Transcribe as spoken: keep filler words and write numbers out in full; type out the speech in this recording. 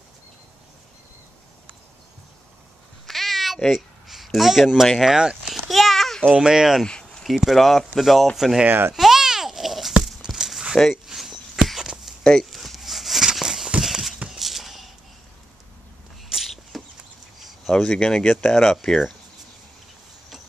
Hey, is it getting my hat? Yeah. Oh man, keep it off the dolphin hat. Hey. Hey. Hey. How's he gonna get that up here?